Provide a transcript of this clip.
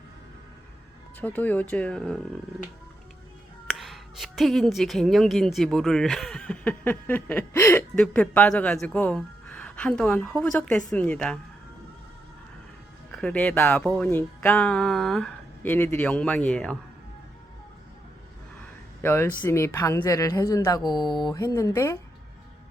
저도 요즘 식택인지 갱년기인지 모를 늪에 빠져가지고 한동안 허우적댔습니다. 그러다 보니까 얘네들이 엉망이에요. 열심히 방제를 해준다고 했는데.